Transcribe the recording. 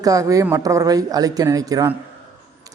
மற்றவர்களை அழிக்க நினைக்கிறான்.